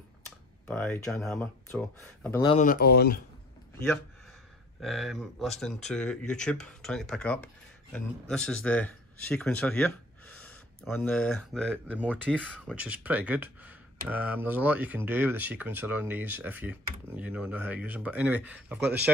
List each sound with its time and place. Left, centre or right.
0.7 s speech: centre
2.5 s speech: left
4.7 s speech: centre